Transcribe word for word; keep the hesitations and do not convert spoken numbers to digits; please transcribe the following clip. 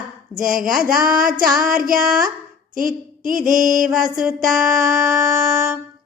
జగదాచార్య చిట్టి దేవసుత.